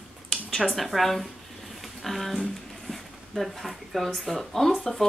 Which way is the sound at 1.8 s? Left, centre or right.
Centre.